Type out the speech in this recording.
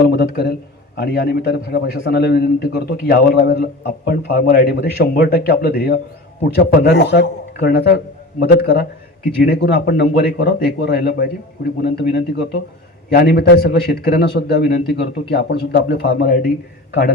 मदत करेल. आणि या निमित्ताने सगळ्या प्रशासनाला विनंती करतो की यावल रावेर आपण फार्मर IDमध्ये 100% आपलं ध्येय पुढच्या 15 दिवसात करण्याचा मदत करा, की जेणेकरून आपण नंबर 1वर आहोत, 1वर राहिलं पाहिजे. पुढे पुन्हा विनंती करतो. या निमित्ताने सगळं शेतकऱ्यांना सुद्धा विनंती करतो की आपण सुद्धा आपले फार्मर ID काढ.